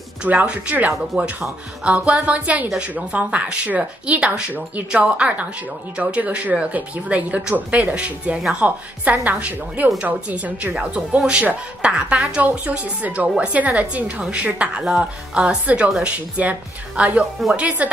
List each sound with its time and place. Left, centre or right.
0.2 s speech: right